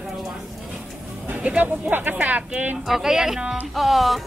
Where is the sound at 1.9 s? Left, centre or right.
Right.